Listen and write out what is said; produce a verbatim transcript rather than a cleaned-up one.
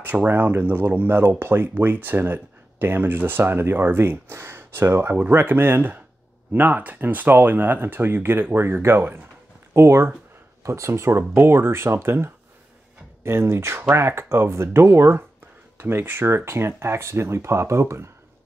Around and the little metal plate weights in it damage the side of the R V. So I would recommend not installing that until you get it where you're going, or put some sort of board or something in the track of the door to make sure it can't accidentally pop open.